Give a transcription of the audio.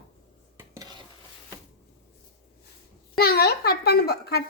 நாங்கள் கட்.